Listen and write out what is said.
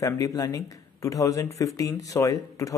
Family Planning, 2015 Soil,